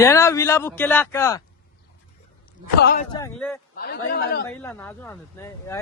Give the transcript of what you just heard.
ते ना villa book केला का? काय चांगले बैला ना अजून आणत नाही.